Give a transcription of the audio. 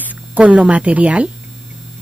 Con lo material.